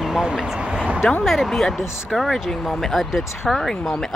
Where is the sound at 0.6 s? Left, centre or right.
Right.